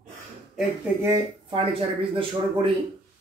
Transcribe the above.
এক থেকে ফার্নিচারের বিজনেস শুরু করি।